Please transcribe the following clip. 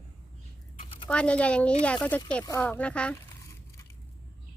ก้อนใหญ่ๆอย่างนี้ยายก็จะเก็บออกนะคะ